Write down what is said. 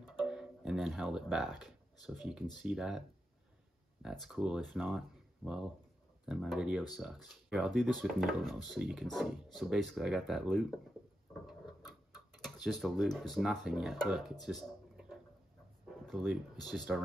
And then held it back. So if you can see that, that's cool. If not, well, then my video sucks. Here, I'll do this with Needlenose so you can see. So basically I got that loop. It's just a loop, it's nothing yet. Look, it's just the loop. It's just a